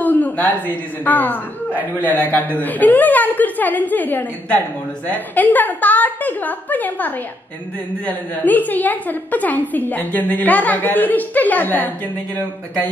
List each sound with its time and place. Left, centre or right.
0.0 s a woman's voice: left
1.7 s a man's voice: right
2.0 s a woman's voice: left